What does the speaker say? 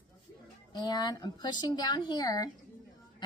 And I'm pushing down here.